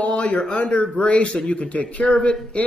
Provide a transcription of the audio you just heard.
Law, you're under grace, and you can take care of it.